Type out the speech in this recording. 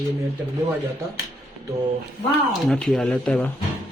અમે અત્યારે લેવા જતા તો નથી આ લેતા આવ્યા.